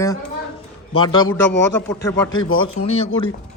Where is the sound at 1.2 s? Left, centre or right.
Left.